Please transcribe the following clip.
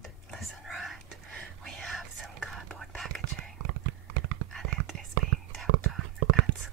Listen right, we have some cardboard packaging and it is being tapped on and.